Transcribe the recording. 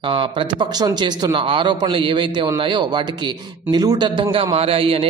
ప్రతిపక్షం చేస్తున్న ఆరోపణలు ఏవైతే ఉన్నాయో వాటికి నిలువుటద్దంగా మారాయి అనే.